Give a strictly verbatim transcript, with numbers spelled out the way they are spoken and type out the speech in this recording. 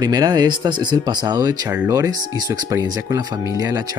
Primera de estas es el pasado de Charlores y su experiencia con la familia de la.